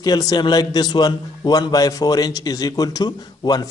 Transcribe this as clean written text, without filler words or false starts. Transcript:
Scale same like this one, 1 by 4 inch is equal to 1.